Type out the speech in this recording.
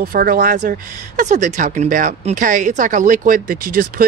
Fertilizer. That's what they're talking about, okay? It's like a liquid that you just put